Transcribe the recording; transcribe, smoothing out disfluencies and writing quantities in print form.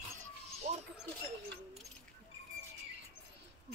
और किसकी?